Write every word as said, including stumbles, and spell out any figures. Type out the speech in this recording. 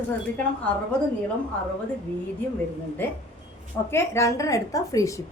ശ്രദ്ധിക്കണം, അറുപത് നീളം അറുപത് വീതിയും വരുന്നുണ്ട്. ഓക്കെ, രണ്ടെണ്ണം എടുത്താൽ ഫ്രീ ഷിപ്പ്.